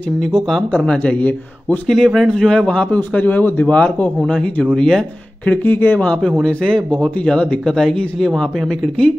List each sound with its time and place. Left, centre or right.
0.2 s speech: centre
1.1 s a man's voice: left
1.9 s a man's voice: centre
2.3 s a man's voice: centre
3.1 s a man's voice: left
3.6 s a man's voice: left
5.6 s a man's voice: left
6.4 s speech: centre